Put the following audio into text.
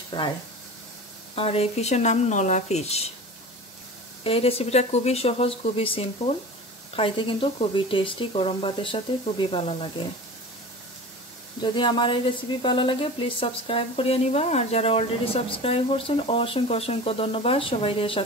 Fry. আর এই ফিশের নাম নলা ফিশ। এই রেসিপিটা খুবই সহজ, খুবই সিম্পল, খাইতে কিন্তু খুবই টেস্টি, গরম ভাতের সাথে খুবই ভালো লাগে। যদি আমার এই রেসিপি ভালো লাগে, প্লিজ সাবস্ক্রাইব করিয়া নিবা। আর যারা অলরেডি সাবস্ক্রাইব করছেন, অসংখ্য অসংখ্য ধন্যবাদ সবাইরে।